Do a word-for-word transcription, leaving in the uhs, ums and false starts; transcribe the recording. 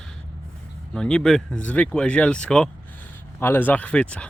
No niby zwykłe zielsko, ale zachwyca.